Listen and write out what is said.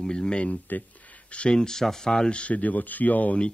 Umilmente, senza false devozioni.